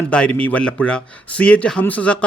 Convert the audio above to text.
Darimi Vallappuzha, CH Hamza.